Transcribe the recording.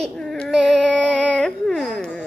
Man.